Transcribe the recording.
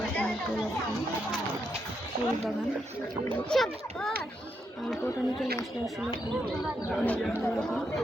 গোলাপ ফুল, ফুল বাগান। আর বোটানিক্যালে আসলে আসলে অনেক ভালো লাগে।